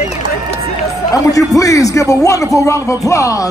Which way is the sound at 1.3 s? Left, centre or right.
Left.